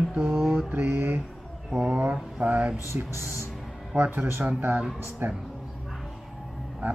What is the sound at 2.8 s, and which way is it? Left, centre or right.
Speech, right.